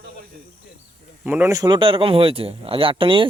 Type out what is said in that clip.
মোটামুটি 16টা এরকম হয়েছে। আগে 8টা নিয়ে।